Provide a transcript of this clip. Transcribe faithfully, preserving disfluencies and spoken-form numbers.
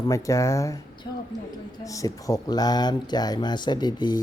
ไหมจ๊ะ ชอบหมดเลยค่ะ สิบหกล้านจ่ายมาซะดีๆ